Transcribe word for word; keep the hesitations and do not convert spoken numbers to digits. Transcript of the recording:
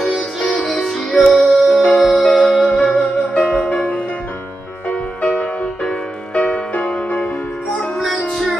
事にしよう。 Won't let you.